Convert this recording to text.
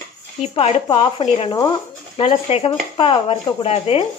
இப்போ அடுப்பு ஆஃப் பண்ணிடணும். நல்லா சிகப்பாக வறுக்கக்கூடாது.